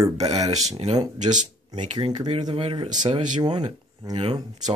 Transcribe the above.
Baddest, you know, just make your incubator the right size you want it. You know, it's all.